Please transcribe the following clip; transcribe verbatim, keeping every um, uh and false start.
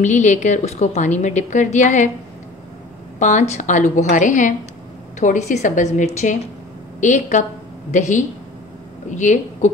इमली लेकर उसको पानी में डिप कर दिया है। पांच आलू बुखारे हैं, थोड़ी सी सब्ज़ मिर्चें, एक कप दही, ये।